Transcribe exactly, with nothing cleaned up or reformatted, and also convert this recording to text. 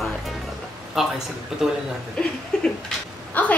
Okay, sige. Putulin natin. Okay.